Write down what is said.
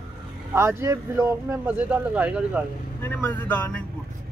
आज ये व्लॉग में मज़ेदार लगाएगा। नहीं, मज़ेदार नहीं, गुड।